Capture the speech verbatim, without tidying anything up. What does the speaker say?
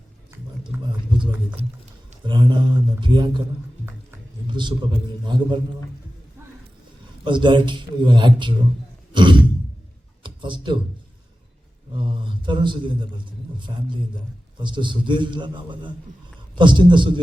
ತುಂಬ ತುಂಬ ಅದ್ಭುತವಾಗಿತ್ತು. ರಾಣಾ, ಆಮೇಲೆ ಪ್ರಿಯಾಂಕನ, ಇಬ್ಬರು ಸೂಪರ್ ಆಗಿದೆ. ನಾಗಭರಣ ಫಸ್ಟ್ ಡೈರೆಕ್ಟ್ರ್, ಇವಾಗ ಆ್ಯಕ್ಟ್ರು. ಫಸ್ಟು ತರುಣ್ ಸುಧೀರಿಂದ ಬರ್ತೀನಿ, ಫ್ಯಾಮ್ಲಿಯಿಂದ. ಫಸ್ಟು ಸುಧೀರ್, ನಾವೆಲ್ಲ ಫಸ್ಟಿಂದ ಸುಧೀರ್.